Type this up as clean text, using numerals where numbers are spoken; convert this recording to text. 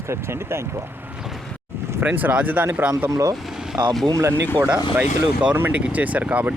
Subscribe చేయండి. Thank you friends. రాజధాని ప్రాంతంలో భూములన్నీ కూడా రైతులు గవర్నమెంట్కి ఇచ్చేశారు కాబట్టి.